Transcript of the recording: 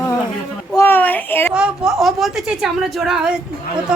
ও বলতে চাইছে আমরা জোড়া হয়ে। ও তো।